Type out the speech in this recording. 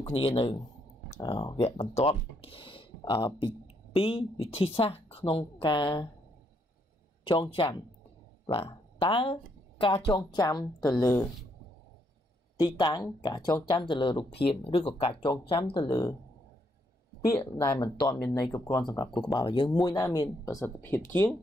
គ្នានៅវគ្គបន្ទាប់ពីវិធីសាស្ត្រក្នុងការចងចាំបាទតើការចងចាំទៅលើទីតាំងការចងចាំទៅលើរូបភាពឬក៏ការចងចាំទៅលើពាក្យដែលមិនទាន់មានន័យគ្រប់គ្រាន់សម្រាប់ខួរក្បាលរបស់យើងមួយណាមានប្រសិទ្ធភាពជាង?